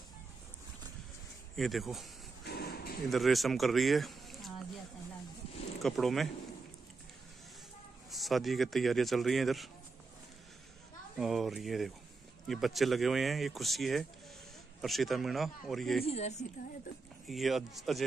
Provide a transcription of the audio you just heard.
ये देखो इधर रेशम कर रही है कपड़ों में, शादी की तैयारियां चल रही हैं इधर। और ये देखो ये बच्चे लगे हुए हैं, ये खुशी है हर्षिता मीणा और ये अजय।